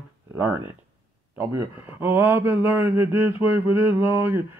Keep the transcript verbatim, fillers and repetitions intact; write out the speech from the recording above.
Learn it. Don't be, oh, I've been learning it this way for this long.